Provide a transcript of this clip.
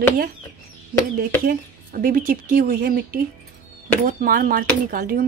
रही है। ये देखिए अभी भी चिपकी हुई है मिट्टी, बहुत मार मार के निकाल रही हूँ।